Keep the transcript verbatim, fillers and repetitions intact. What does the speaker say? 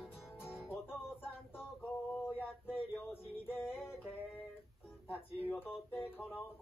お父さんとこうやって漁師に出て、タチウオ取ってこの。